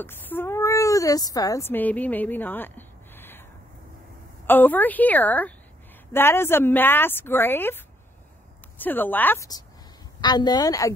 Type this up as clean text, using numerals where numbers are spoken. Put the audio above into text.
Through this fence, maybe, maybe not. Over here, that is a mass grave to the left, and then a